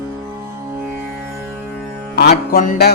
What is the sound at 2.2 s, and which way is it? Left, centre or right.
Music, left.